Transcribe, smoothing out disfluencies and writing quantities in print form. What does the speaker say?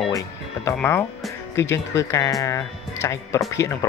1បន្ទាប់មកគឺយើងធ្វើការចែកប្រភាគនិង